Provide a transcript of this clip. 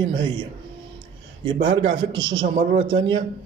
ما هي. يبقى هرجع افك الشاشة مرة تانية.